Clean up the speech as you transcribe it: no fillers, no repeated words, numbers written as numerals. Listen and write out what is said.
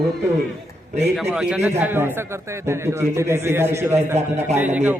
होतोय, प्रयत्न केले त्यामुळे अचानक काय जात व्यवस्था करता येत नाही. परंतु चेंडू काही सीमारेषेबाहेर जाताना पाहायला मिळत.